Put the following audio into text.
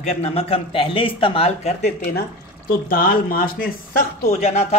अगर नमक हम पहले इस्तेमाल कर देते ना तो दाल माश ने सख्त हो जाना था।